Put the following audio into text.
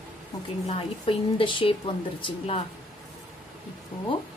ஓகேங்களா? இப்போ இந்த ஷேப் வந்துருச்சுங்களா? இப்போ